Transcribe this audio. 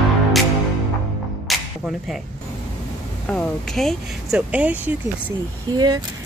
I'm gonna pay. Okay, so as you can see here,